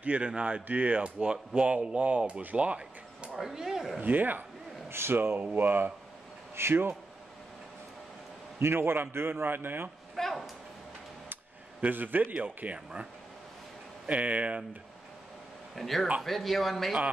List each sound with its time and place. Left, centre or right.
0.0 s speech: right
3.3 s speech: centre
4.0 s a man's voice: right
4.8 s a man's voice: right
6.5 s speech: right
8.5 s a man's voice: right
10.1 s a sound: centre
11.8 s a man's voice: right
15.7 s speech: centre